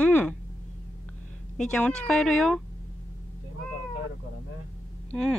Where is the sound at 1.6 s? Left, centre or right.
Centre.